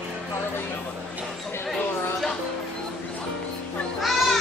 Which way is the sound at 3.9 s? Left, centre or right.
Centre.